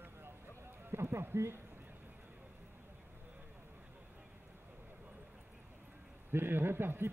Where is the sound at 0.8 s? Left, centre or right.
Right.